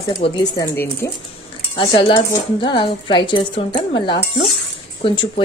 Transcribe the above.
సేపు వదిలిస్తాను దీనికి. ఆ చల్లారిపోతుందో అలా ఫ్రై చేస్తూ ఉంటాను. మళ్ళీ లాస్ట్లో కొంచెం.